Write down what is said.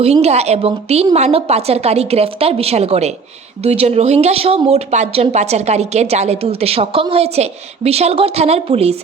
রোহিঙ্গা এবং 3 মানব পাচারকারী গ্রেফতার বিশালগড়ে। 2 জন রোহিঙ্গা সহ মোট 5 জন পাচারকারীকে জালে তুলতে সক্ষম হয়েছে বিশালগড় থানার পুলিশ।